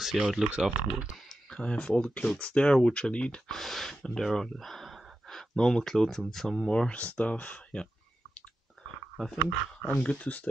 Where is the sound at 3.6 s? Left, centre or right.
Centre; by 7.8 s left.